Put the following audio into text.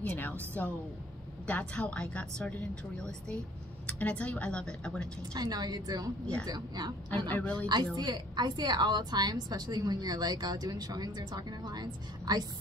You know, so that's how I got started into real estate. And I tell you, I love it. I wouldn't change it. I know you do. You do. Yeah. I really do. I see it all the time, especially when you're like doing showings or talking to clients. I